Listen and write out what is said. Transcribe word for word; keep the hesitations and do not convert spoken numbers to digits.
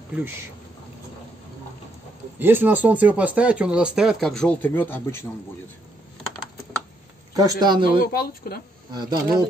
Плющ. Если на солнце его поставить, он растает, как желтый мед обычно он будет. Каштановый. Новую палочку, да? А, да, новую.